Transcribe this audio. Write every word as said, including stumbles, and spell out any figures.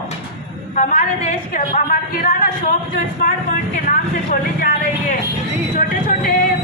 हमारे देश के हमारे किराना शॉप जो स्मार्ट पॉइंट के नाम से खोली जा रही है, छोटे छोटे।